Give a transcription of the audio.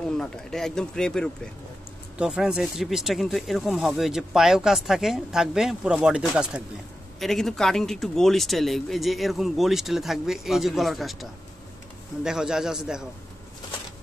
ওড়নাটা এটা একদম ক্রেপের উপরে। তো ফ্রেন্ডস, এই থ্রি পিসটা কিন্তু এরকম হবে, যে পায়েও কাজ থাকবে, পুরো বডিতেও কাজ থাকবে। এটা কিন্তু কাটিংটা একটু গোল স্টাইলে, এই যে এরকম গোল স্টাইলে থাকবে। এই যে গলার কাজটা দেখো, যা যা আছে দেখো।